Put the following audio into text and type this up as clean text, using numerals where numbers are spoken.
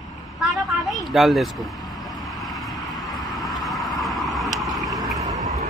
डाल दे इसको।